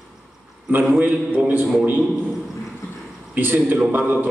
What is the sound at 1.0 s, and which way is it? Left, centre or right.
Speech, right.